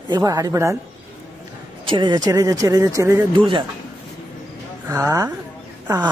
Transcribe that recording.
एक बार हाड़ी पर डाल, चले जा चले जा चले जा चले जा, दूर जा। हाँ।